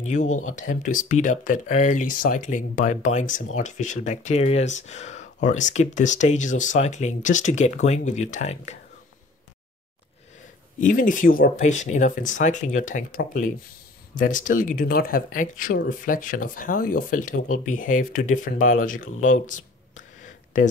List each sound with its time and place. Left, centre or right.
0.0 s speech: left
10.8 s speech: left
19.2 s a sound: left